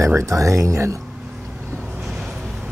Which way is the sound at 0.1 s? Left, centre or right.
Right.